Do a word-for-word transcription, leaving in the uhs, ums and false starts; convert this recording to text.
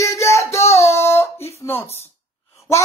If not.